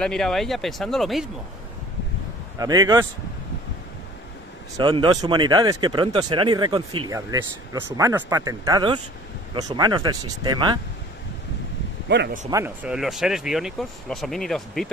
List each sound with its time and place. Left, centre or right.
0.0 s speech: centre
2.6 s speech: centre
4.7 s speech: centre
12.1 s a man's voice: right
12.4 s speech: centre